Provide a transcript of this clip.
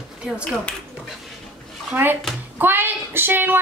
Okay, let's go. Quiet. Quiet, Shane.